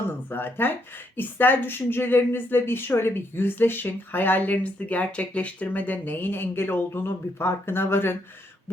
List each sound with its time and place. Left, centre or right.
0.0 s speech: left